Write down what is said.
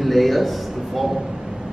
Layers to form.